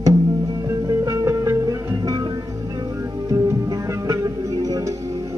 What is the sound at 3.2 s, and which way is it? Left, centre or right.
Music, right.